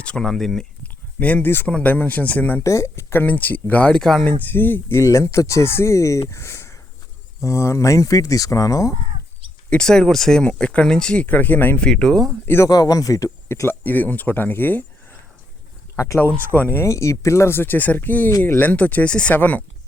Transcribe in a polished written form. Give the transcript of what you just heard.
తెచ్చుకున్నాను దీన్ని. నేను తీసుకున్న డైమెన్షన్స్ ఏంటంటే ఇక్కడ నుంచి గాడి కాడ నుంచి ఈ లెంత్ వచ్చేసి 9 ఫీట్ తీసుకున్నాను. ఇటు సైడ్ కూడా సేమ్, ఇక్కడ నుంచి ఇక్కడికి 9 ఫీటు, ఇది ఒక 1 ఫీటు ఇట్లా ఇది ఉంచుకోవటానికి అట్లా ఉంచుకొని ఈ పిల్లర్స్ వచ్చేసరికి లెంత్ వచ్చేసి 7.